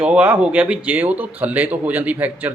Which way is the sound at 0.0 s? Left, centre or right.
Centre.